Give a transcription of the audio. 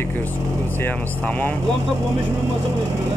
Ekskursiyamiz tamom. Ulan 15 milyon bo'lsa.